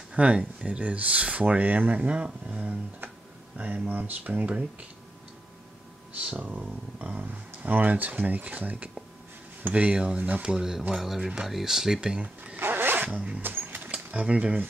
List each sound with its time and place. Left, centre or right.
0.1 s speech: right
6.1 s speech: right
9.8 s speech: centre
12.5 s zipper: right
13.1 s speech: centre
13.4 s a sound: right
14.2 s speech: right